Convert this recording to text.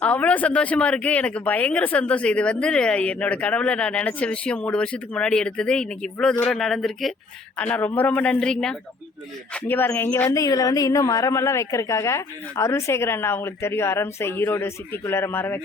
அவ்வளோ சந்தோஷமா இருக்குது எனக்கு, பயங்கர சந்தோஷம். இது வந்து என்னோட கனவுல நான் நினச்ச விஷயம் 3 வருஷத்துக்கு முன்னாடி எடுத்தது, இன்னைக்கு இவ்வளோ தூரம் நடந்திருக்கு. ஆனால் ரொம்ப ரொம்ப நன்றிங்கண்ணா. இங்கே பாருங்க, இங்கே வந்து இதில் வந்து இன்னும் மரமெல்லாம் வைக்கிறதுக்காக அருள்சேகர் அண்ணா, அவங்களுக்கு தெரியும், அறம் ஈரோடு சிட்டிக்குள்ளார மரம்.